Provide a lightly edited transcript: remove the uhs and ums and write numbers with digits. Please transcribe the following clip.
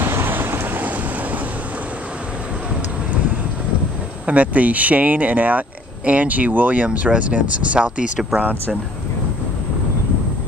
I'm at the Shane and Angie Williams residence southeast of Bronson.